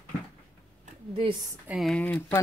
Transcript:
This.